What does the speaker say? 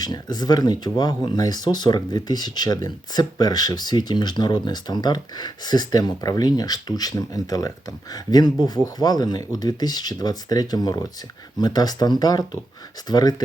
Зверніть увагу на ISO 42001. Це перший в світі міжнародний стандарт систем управління штучним інтелектом. Він був ухвалений у 2023 році. Мета стандарту – створити